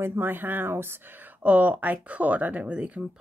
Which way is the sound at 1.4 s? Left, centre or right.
Right.